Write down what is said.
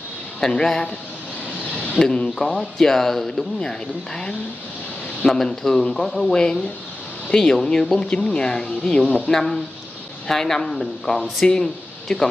Thành ra đó, đừng có chờ đúng ngày đúng tháng, mà mình thường có thói quen, thí dụ như 49 ngày, thí dụ 1 năm, 2 năm mình còn siêng, chứ còn.